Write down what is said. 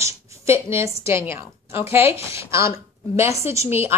fitness Danielle. Okay? Message me.